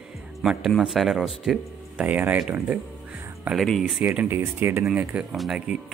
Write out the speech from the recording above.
Mutton masala roast തയ്യാറായിട്ടുണ്ട്. വളരെ easy ആയിട്ടും ടേസ്റ്റി ആയിട്ടും നിങ്ങൾക്ക് ഉണ്ടാക്കി.